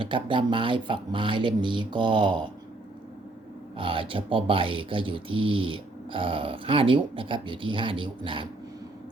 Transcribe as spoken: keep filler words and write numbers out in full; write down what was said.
นะครับด้ามไม้ฝักไม้เล่มนี้ก็ เฉพาะใบก็อยู่ที่ ห้านิ้วนะครับอยู่ที่ ห้า นิ้วนะ